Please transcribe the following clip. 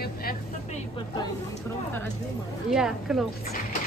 Je hebt echte pepertuin, die grote Adjuma. Ja, klopt.